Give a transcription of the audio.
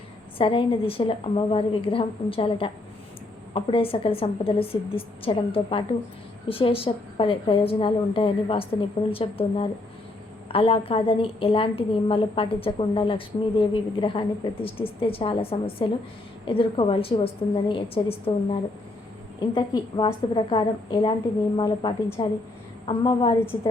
సరైన దిశలో అమ్మవారి విగ్రహం ఉంచాలట. అప్పుడే సకల సంపదలు సిద్ధించడంతో పాటు విశేష ప్రయోజనాలు ఉంటాయని వాస్తు నిపుణులు చెబుతున్నారు. అలా కాదని ఎలాంటి నియమాలు పాటించకుండా లక్ష్మీదేవి విగ్రహాన్ని ప్రతిష్ఠిస్తే చాలా సమస్యలు ఎదుర్కోవాల్సి వస్తుందని హెచ్చరిస్తూ ఉన్నారు. ఇంతకీ వాస్తు ప్రకారం ఎలాంటి నియమాలు పాటించాలి? అమ్మవారి చిత్ర